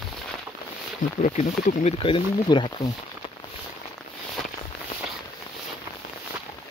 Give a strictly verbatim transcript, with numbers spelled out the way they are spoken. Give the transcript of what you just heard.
Não por aqui não, que eu tô com medo de cair dentro do buraco. Não.